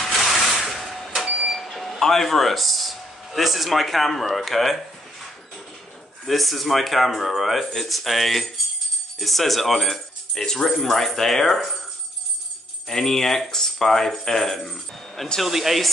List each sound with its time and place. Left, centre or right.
0.0 s printer: centre
1.2 s printer: right
1.5 s speech: centre
6.2 s speech: centre
12.8 s speech: centre